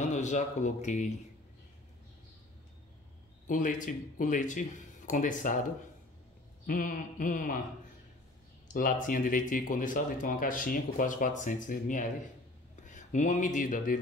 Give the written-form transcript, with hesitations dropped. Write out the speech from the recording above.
Eu já coloquei o leite condensado, uma latinha de leite condensado, então uma caixinha com quase 400 ml, uma medida de